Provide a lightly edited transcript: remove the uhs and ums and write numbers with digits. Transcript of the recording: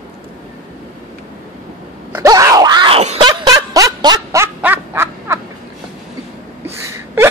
Ow! Ow!